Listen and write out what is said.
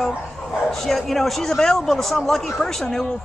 She, you know, she's available to some lucky person who